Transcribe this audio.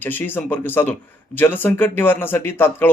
यांच्याशी संपर्क साधून जलसंकट निवारणासाठी तात्काळ.